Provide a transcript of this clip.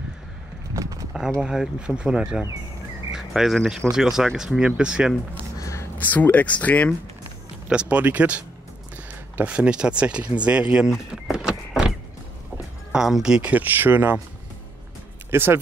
Aber halt ein 500er. Weiß ich nicht, muss ich auch sagen, ist mir ein bisschen zu extrem, das Bodykit. Da finde ich tatsächlich ein Serien AMG-Kit schöner. Ist halt